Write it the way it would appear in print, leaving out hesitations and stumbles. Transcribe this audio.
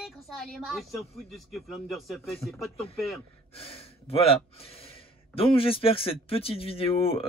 Quand ça allait mal. On s'en fout de ce que Flanders a fait, c'est pas de ton père. Voilà. Donc j'espère que cette petite vidéo